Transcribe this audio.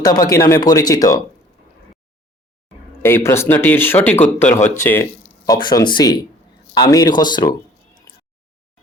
পাখি নামে পরিচিত? এই প্রশ্নটির সঠিক উত্তর হচ্ছে অপশন সি, আমির খসরু।